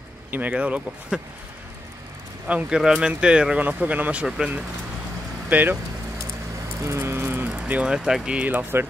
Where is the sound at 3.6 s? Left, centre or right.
Right.